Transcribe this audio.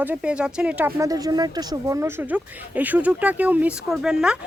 গজে পেয়ে যাচ্ছেন। এটা আপনাদের জন্য একটা সুবর্ণ সুযোগ, এই সুযোগটা কেউ মিস করবেন না।